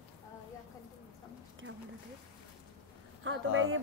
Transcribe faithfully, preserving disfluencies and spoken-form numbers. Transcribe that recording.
क्या बोल रहे थे? हाँ, तो मैं ये।